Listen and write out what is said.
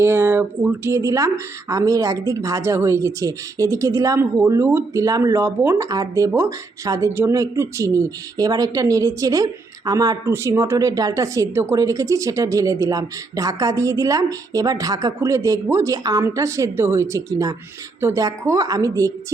উল্টিয়ে দিলাম, আমের একদিক ভাজা হয়ে গেছে। এদিকে দিলাম হলুদ, দিলাম লবণ, আর দেব স্বাদের জন্য একটু চিনি। এবার একটা নেড়ে চেড়ে আমার টুসি মটরের ডালটা সেদ্ধ করে রেখেছি, সেটা ঢেলে দিলাম, ঢাকা দিয়ে দিলাম। এবার ঢাকা খুলে দেখব যে আমটা সেদ্ধ হয়েছে কি না। তো দেখো আমি দেখছি।